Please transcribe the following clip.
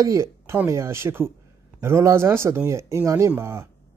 1208ခုနဒေါ်လာဆန်း13ရက်အင်္ဂါနေ့မှာ။